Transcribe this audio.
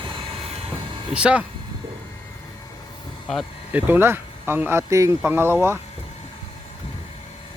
Isa. At ito na ang ating pangalawa.